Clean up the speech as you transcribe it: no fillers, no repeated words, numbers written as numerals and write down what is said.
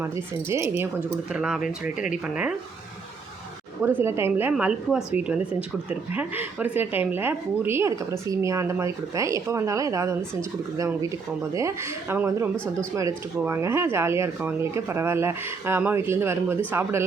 மாதிரி செஞ்சு இதையும் கொஞ்சம் கொடுத்துடலாம் அப்படின்னு சொல்லிட்டு ரெடி பண்ணேன். ஒரு சில டைமில் மல்புவா ஸ்வீட் வந்து செஞ்சு கொடுத்துருப்பேன். ஒரு சில டைமில் பூரி, அதுக்கப்புறம் சீமியா அந்த மாதிரி கொடுப்பேன். எப்போ வந்தாலும் ஏதாவது வந்து செஞ்சு கொடுக்குறது. அவங்க வீட்டுக்கு போகும்போது அவங்க வந்து ரொம்ப சந்தோஷமாக எடுத்துகிட்டு போவாங்க. ஜாலியாக இருக்கும் அவங்களுக்கு. பரவாயில்ல, அம்மா வீட்டிலேருந்து வரும்போது சாப்பிடலாம்.